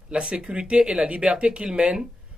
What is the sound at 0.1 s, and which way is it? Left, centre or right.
A man's voice, right.